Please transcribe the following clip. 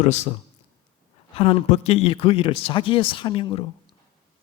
로서 하나님 법계 그 일을 자기의 사명으로.